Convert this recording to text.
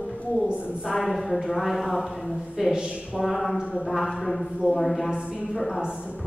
Pools inside of her dry up and the fish pour out onto the bathroom floor, gasping for us to put.